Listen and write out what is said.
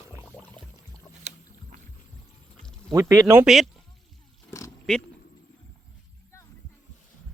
อุ้ย ปิดหนู ปิด ปิด